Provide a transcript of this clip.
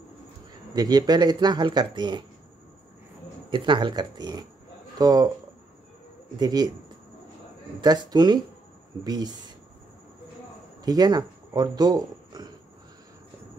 देखिए पहले इतना हल करते हैं, इतना हल करते हैं। तो देखिए 10 दूनी 20, ठीक है ना, और 2।